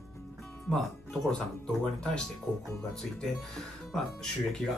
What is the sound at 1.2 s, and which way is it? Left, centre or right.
Speech, centre.